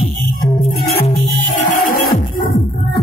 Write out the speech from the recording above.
(no speech)